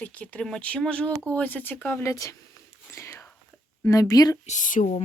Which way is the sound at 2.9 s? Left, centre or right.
Left.